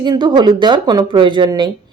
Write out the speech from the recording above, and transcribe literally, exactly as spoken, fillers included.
কিন্তু হলুদ দেওয়ার কোনো প্রয়োজন নেই।